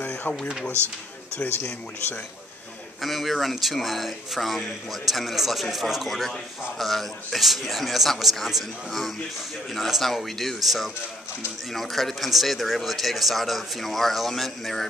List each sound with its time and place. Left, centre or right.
1.6 s speech: left
3.0 s speech: centre